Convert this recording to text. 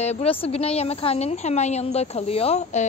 Burası Güney Yemekhane'nin hemen yanında kalıyor.